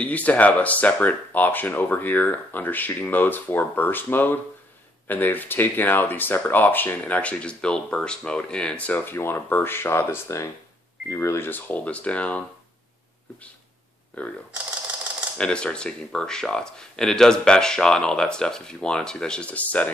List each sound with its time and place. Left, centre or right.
0.0 s speech: centre
9.1 s speech: left
14.2 s speech: centre
15.3 s speech: centre